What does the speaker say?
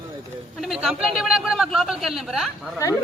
అంటే మీరు కంప్లైంట్ ఇవ్వడానికి కూడా మాకు లోపలికి వెళ్ళినరా?